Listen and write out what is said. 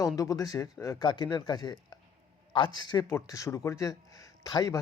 অন্ধ্রপ্রদেশের কাকিনার কাছে আছড়ে পড়তে শুরু করেছে থাই।